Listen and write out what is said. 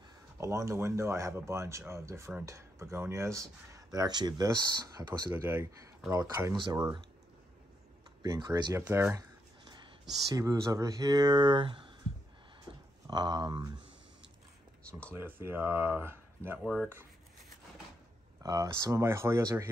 Along the window, I have a bunch of different begonias. That actually this, I posted the day, are all cuttings that were being crazy up there. Cebu's over here. Some Calathea network. Some of my Hoyas are here.